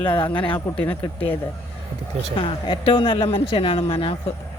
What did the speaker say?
അങ്ങനെ ആ കുട്ടീനെ കിട്ടിയത്. ഏറ്റവും നല്ല മനുഷ്യനാണ് മനാഫ്.